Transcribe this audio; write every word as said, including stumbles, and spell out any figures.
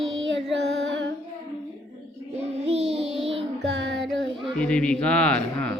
हिरवीगार. हिरवीगार, हां.